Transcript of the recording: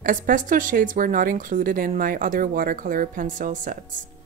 as pastel shades were not included in my other watercolor pencil sets.